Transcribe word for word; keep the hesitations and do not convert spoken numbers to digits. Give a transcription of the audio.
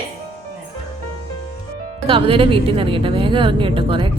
കവിതയുടെ വീട്ടിൽ നിന്ന് ഇറങ്ങിട്ടോ, വേഗം ഇറങ്ങി കേട്ടോ. കുറേ.